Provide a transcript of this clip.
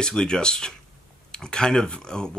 Basically just kind of,